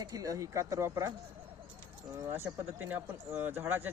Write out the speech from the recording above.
देखील ही कातर वापरा. अशा पद्धतीने आपण झाडाच्या.